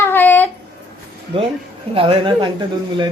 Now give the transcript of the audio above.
आहेत. दोन दादा ना सांगतो, दोन मुलं आहेत.